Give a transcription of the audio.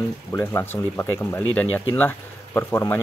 Boleh langsung dipakai kembali dan yakinlah performanya.